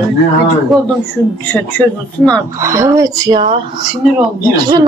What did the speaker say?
Gıcık oldum, şu çözülsün artık ya. Evet ya. Sinir oldum.